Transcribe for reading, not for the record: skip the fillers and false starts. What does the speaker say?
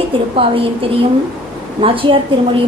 திருப்பாவையும் தெரியும், நாச்சியார் திருமொழியும்.